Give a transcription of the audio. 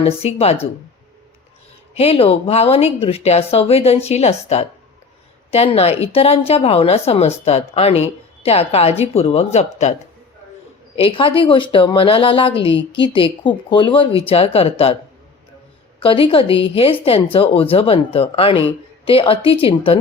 मानसिक बाजू. हे लोक भावनिकदृष्ट्या संवेदनशील असतात. त्यांना इतरांच्या भावना समजतात आणि त्या काळजीपूर्वक जपतात. एखादी गोष्ट मनाला लागली की ते खूप खोलवर विचार करतात. कधीकधी हेच त्यांचं ओझं बनतं आणि ते अतिचिंतन.